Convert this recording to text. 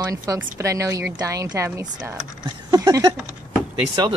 Folks, but I know you're dying to have me stop. They sell